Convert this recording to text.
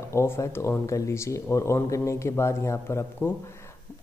Of है तो on कर लीजिए। और ऑन करने के बाद यहाँ पर आपको